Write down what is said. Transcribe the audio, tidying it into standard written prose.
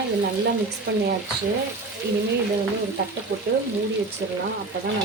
இதை நல்லா மிக்ஸ் பண்ணியாச்சு. இனிமேல் இதை வந்து ஒரு தட்டை போட்டு மூடி வச்சிடலாம். அப்போ தான்.